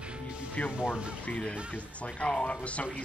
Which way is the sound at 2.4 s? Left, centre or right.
Left.